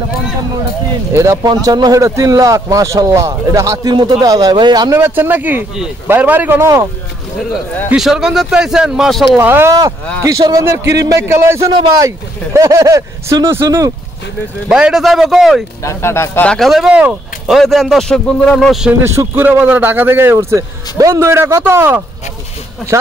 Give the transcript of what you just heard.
এটা 55, এটা 3 লাখ। মাশাল্লাহ, এটা হাতির মতো দেওয়া যায়। ভাই আপনি পাচ্ছেন নাকি? ভাইয়ের বাড়ি কোন? কিশোরগঞ্জের চাইছেন? মাশাল্লাহ, কিশোরগঞ্জের ক্রিম ব্যাগ কেন আইছেন ভাই? শুনু শুনু ভাই, এটা যাইবো কই? ঢাকা যাইবো। ওই দেন দর্শক বন্ধুরা, নরসিংদী শুক্কুরা বাজারে ঢাকা থেকে উঠছে। বন্ধু এটা কত?